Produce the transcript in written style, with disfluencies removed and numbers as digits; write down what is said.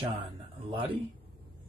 John Lottie.